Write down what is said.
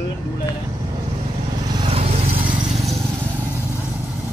ดูอะไรนะ